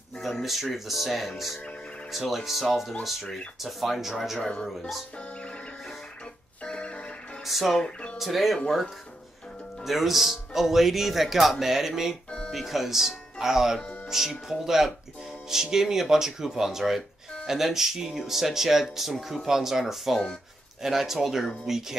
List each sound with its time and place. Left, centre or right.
0.2 s speech: centre
6.6 s music: left
7.4 s speech: centre
9.8 s speech: centre